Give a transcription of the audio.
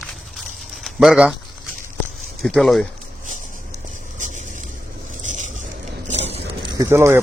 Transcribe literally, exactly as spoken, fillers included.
बरं का? इथं लावूया, इथं लावूया.